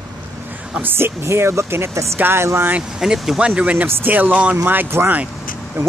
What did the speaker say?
I'm sitting here looking at the skyline, and if you're wondering, I'm still on my grind. Been